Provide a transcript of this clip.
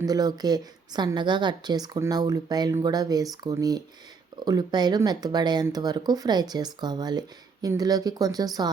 ఇందులోకి సన్నగా కట్ చేసుకున్న ఉల్లిపాయలను కూడా వేసుకొని ఉల్లిపాయలు మెత్తబడేంత వరకు ఫ్రై చేసుకోవాలి. ఇందులోకి కొంచెం.